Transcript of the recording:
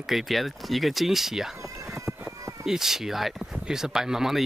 给别人一个惊喜啊！一起来就是白茫茫的。